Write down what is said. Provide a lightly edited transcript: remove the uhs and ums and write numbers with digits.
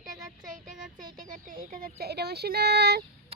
এটা কাচ্ছে, এটা কাচ্ছে, এটা কাচ্ছে, এটা কাচ্ছে, এটা আমার সোনা।